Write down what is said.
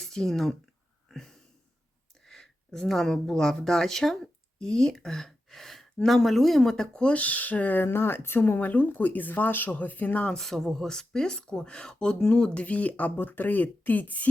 Постійно з нами була вдача. І намалюємо також на цьому малюнку із вашого фінансового списку одну, дві або три ті.